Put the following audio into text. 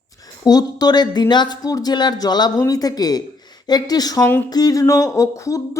উত্তরে দিনাজপুর জেলার জলাভূমি থেকে একটি সংকীর্ণ ও ক্ষুদ্র।